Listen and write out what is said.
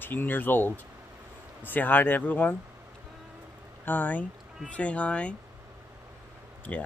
Years old. You say hi to everyone? Hi. You say hi? Yeah.